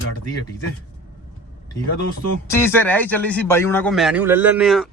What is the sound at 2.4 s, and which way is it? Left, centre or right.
A man's voice, centre.